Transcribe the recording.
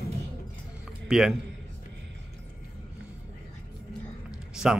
边上。